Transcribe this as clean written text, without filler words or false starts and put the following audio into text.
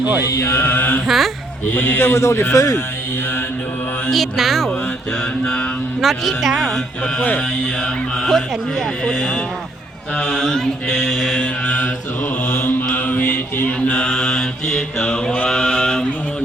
Oi. Huh? What do you do with all your food? Eat now. Not eat now. Put where? Put in here, put in here. Santena somavidhinā jitavā.